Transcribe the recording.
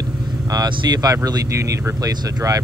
See if I really do need to replace a drive.